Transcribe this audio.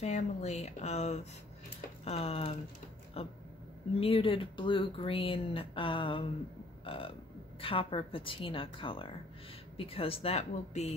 Family of a muted blue-green copper patina color, because that will be